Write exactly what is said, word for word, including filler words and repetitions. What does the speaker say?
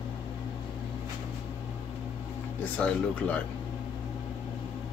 This how it look like.